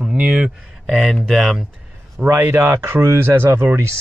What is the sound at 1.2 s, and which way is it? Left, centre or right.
Speech, centre.